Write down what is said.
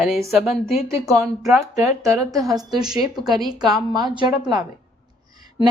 અને સંબંધિત કોન્ટ્રાક્ટર તરત હસ્તક્ષેપ કરી કામમાં ઝડપ લાવે.